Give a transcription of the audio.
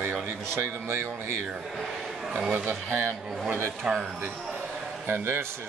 You can see the mill here, and with a handle where they turned it. And this